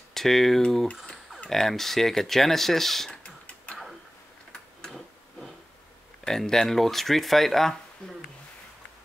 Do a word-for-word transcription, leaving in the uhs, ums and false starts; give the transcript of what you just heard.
To um, Sega Genesis and then load Street Fighter.